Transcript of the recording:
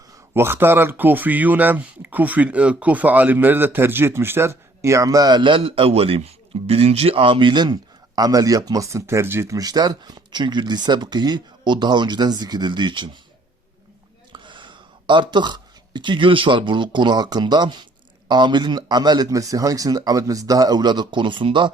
Ve ihtaral kufiyyune, Kufe alimleri de tercih etmişler. İ'malel evveli. Birinci amilin amel yapmasını tercih etmişler. Çünkü lisebkihi, o daha önceden zikredildiği için. Artık iki görüş var bu konu hakkında. Amilin amel etmesi, hangisinin amel etmesi daha evladır konusunda.